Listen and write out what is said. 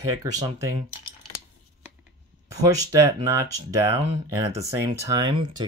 Pick or something. Push that notch down, and at the same time,